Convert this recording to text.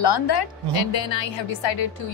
Learn that, and then I have decided to,